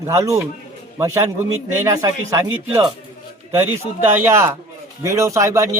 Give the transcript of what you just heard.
घालून स्मशानभूमीत नेण्यासाठी सांगितलं, तरीसुद्धा या बीडीओ साहेबांनी.